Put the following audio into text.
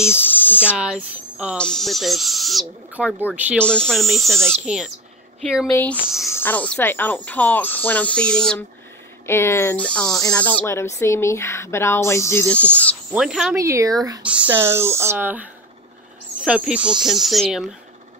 These guys with a little cardboard shield in front of me so they can't hear me. I don't talk when I'm feeding them, and I don't let them see me, but I always do this one time a year so people can see them.